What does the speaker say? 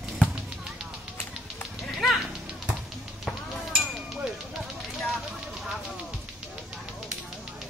Enak, enak.